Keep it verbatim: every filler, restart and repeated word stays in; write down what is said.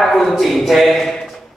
Phương trình trên.